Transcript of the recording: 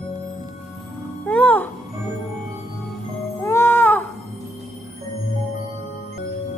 우와! 우와!